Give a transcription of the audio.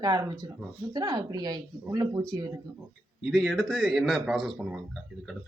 ஆரம்பிச்சிடும். ஊற்றுனா அப்படி ஆயிக்கும், உள்ள பூச்சி இருக்கும். ஓகே. இதை எடுத்து என்ன ப்ராசஸ் பண்ணுவாங்கக்கா இதுக்கு அடுத்து?